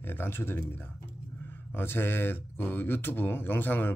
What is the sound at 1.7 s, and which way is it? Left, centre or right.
Speech, left.